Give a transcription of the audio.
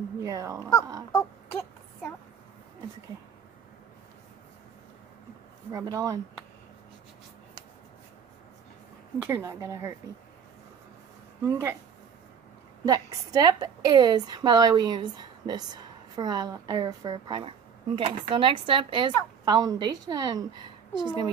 You got it all. Oh, get this out. It's okay. Rub it all in. You're not gonna hurt me. Okay. Next step is, by the way, we use this for primer. Okay, so next step is foundation. She's gonna be